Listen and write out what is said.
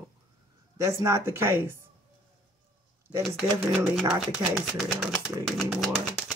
That's not the case. That is definitely not the case here. Holy Spirit, give me more.